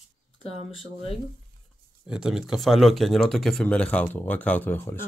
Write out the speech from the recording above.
אתה משדרג? את המתקפה לא, כי אני לא תוקף עם מלך ארתור, רק ארתור יכול לשדרג.